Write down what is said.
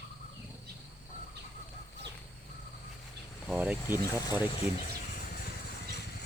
พอได้กินครับ พอได้กิน